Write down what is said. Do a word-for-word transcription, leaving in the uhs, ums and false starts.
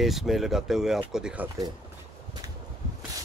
इसमें लगाते हुए आपको दिखाते हैं।